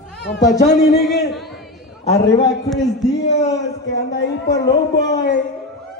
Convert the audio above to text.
Compa Johnny, nigga. Arriba Chris Díaz, que anda ahí por Lomboy.